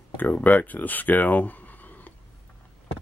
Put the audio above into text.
Go back to the scale.